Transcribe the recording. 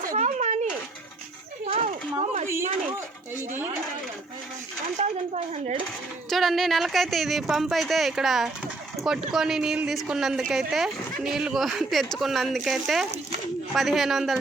How money? How much money? 1500. చూడండి, నెలకైతే ఇది pump అయితే ఇక్కడ కొట్టుకొని నీళ్ళు తీసుకున్నందుకైతే, నీళ్ళు తెచ్చుకున్నందుకైతే 1500.